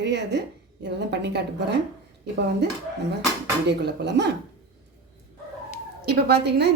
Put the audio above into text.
தெரியாது, இதெல்லாம் பண்ணி காட்ட போகிறேன். இப்போ வந்து நம்ம வீடியோக்குள்ளே போகலாமா? இப்போ பார்த்தீங்கன்னா.